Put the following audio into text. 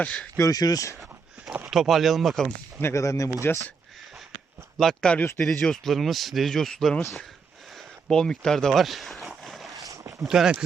Görüşürüz. Toparlayalım bakalım ne kadar ne bulacağız. Lactarius deliciosus'larımız bol miktarda var. Muhtemelen.